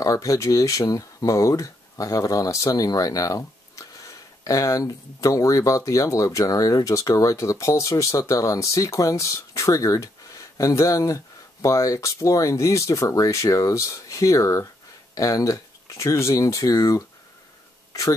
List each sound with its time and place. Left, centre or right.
0.0 s speech: left